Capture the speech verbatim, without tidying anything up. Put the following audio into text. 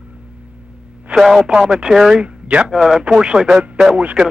Sal Palminteri. Yep. Uh, unfortunately, that, that was gonna